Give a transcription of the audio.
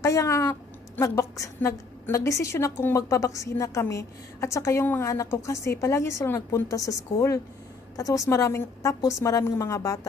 Kaya nga nagdesisyon akong magpabaksina kami at saka yung mga anak ko kasi palagi silang nagpunta sa school. Tapos maraming mga bata.